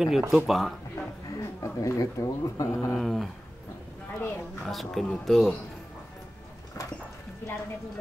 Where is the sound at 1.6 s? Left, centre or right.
Left.